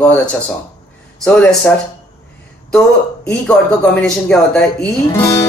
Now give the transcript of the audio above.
बहुत अच्छा song. So let's start. तो ई कॉर्ड का कॉम्बिनेशन क्या होता है? ई।